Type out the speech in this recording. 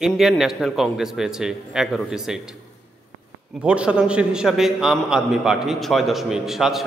Indian national Congress পেয়েছে 11টি seat. Vote শতাংশের হিসাবে আম আদমি পার্টি 6.77।